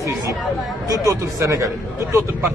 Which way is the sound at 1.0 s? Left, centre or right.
Right.